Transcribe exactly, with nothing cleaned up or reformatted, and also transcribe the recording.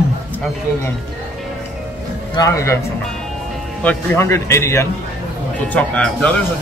That's so good. Not again somewhere. Like three hundred eighty yen. So it's not bad. The others are